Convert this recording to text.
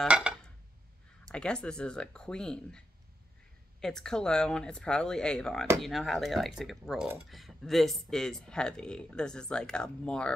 I guess this is a queen. It's cologne. It's probably Avon. You know how they like to roll. This is heavy. This is like a